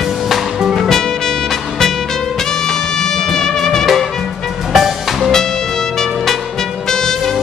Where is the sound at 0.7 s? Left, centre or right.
Centre.